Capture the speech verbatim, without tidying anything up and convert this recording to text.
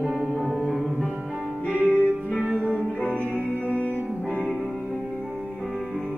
If you lead me.